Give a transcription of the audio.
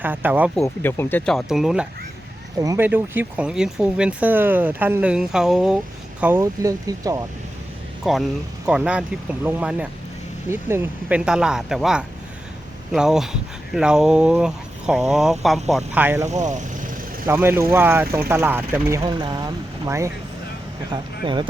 แต่ว่าผมเดี๋ยวผมจะจอดตรงนู้นแหละ ผมไปดูคลิปของอินฟลูเอนเซอร์ท่านหนึ่งเขาเลือกที่จอด ก่อนหน้าที่ผมลงมาเนี่ย นิดนึงเป็นตลาดแต่ว่า เราขอความปลอดภัยแล้วก็ เราไม่รู้ว่าตรงตลาดจะมีห้องน้ำไหม นะครับอย่าง